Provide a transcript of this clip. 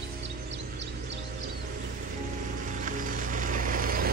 (no speech)